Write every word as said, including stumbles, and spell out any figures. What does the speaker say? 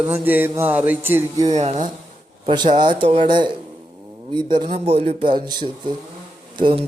ചെയ്യുന്ന അറിയിച്ചിരിക്കുകയാണ്. പക്ഷെ ആ തുകയുടെ വിതരണം പോലും ഇപ്പം അനിശ്ചിതത്വം.